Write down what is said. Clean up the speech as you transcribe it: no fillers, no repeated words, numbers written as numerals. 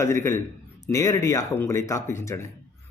கதிர்கள் நேரடியாக உங்களை தாக்குகின்றன.